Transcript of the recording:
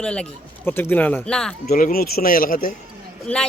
লাগি। প্রত্যেক দিন আনা? না। জলের কোনো উৎস নাই এলাকাতে? নাই।